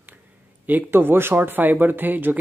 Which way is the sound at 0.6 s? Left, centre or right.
Right.